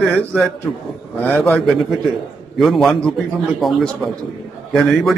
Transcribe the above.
Is that have I benefited even 1 rupee from the Congress party? Can anybody